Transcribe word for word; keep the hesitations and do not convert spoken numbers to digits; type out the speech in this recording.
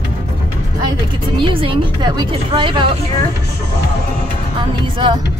I think it's amusing that we can drive out here on these uh,